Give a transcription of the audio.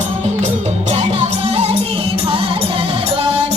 Ganapathi.